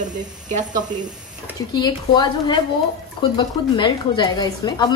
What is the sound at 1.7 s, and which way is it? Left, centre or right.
A woman's voice, centre.